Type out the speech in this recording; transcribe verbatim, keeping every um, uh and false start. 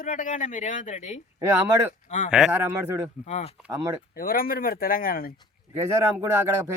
మీరు రేవంత్ రెడ్డి ఏ అమ్మడు. ఆ. సార్ అమ్మడు చూడు. ఆ. అమ్మడు. ఎవరమ్మారు మరి తెలంగాణని? కేసీఆర్ అమ్ముకుడు అక్కడ.